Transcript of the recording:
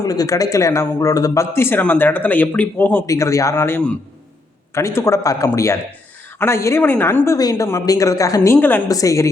உங்களுக்கு கிடைக்கலன்னா உங்களோட பக்தி சிரம் அந்த இடத்துல எப்படி போகும் அப்படிங்கிறது யாருனாலையும் கணித்து கூட பார்க்க முடியாது. ஆனால் இறைவனின் அன்பு வேண்டும் அப்படிங்கிறதுக்காக நீங்கள் அன்பு செய்கிறீர்கள்.